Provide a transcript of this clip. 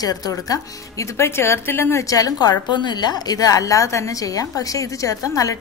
ചേർത്ത് കൊടുക്കാം. ഇതിപ്പോൾ ചേർത്തില്ലെന്ന് വെച്ചാലും കുഴപ്പമൊന്നുമില്ല, ഇത് അല്ലാതെ തന്നെ ചെയ്യാം. പക്ഷേ ഇത് ചേർത്താൽ നല്ല